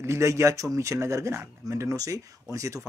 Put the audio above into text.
ሊለያቸው የሚችል ነገር ግን አለ። ምንድነው? Onset of